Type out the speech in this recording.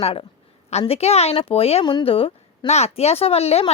అందుకే ఆయన పోయే ముందు నా అత్యాశ వల్లే.